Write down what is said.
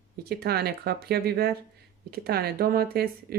2 tane kapya biber, 2 tane domates,